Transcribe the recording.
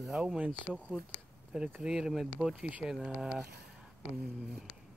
Hou mensen zo goed te recreëren met bordjes en.